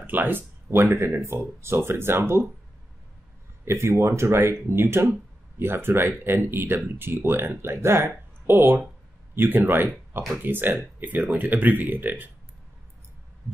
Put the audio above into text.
Capitalized when written in full. So for example, if you want to write Newton, you have to write Newton like that, or you can write uppercase N if you're going to abbreviate it.